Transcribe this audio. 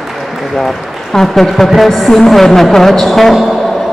A teď poprosím o jedno kolečko.